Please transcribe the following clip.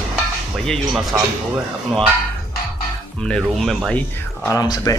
भैया यूँ ना शांत हो गए अपनो आप हमने रूम में भाई आराम से बैठ।